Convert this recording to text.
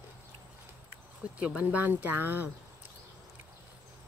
ก๋วยเตี๋ยวบ้านๆ จ้า